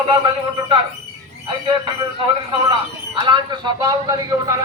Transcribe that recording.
స్వభావం కలిగి ఉంటుంటారు. అయితే ప్రియమైన సహోదరి సహోదరుడా, అలాంటి స్వభావం కలిగి ఉండాలి.